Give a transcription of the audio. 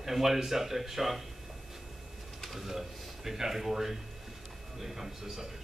And what is septic shock? Or the category that encompasses septic